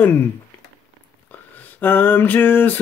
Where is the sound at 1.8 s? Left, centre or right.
Left.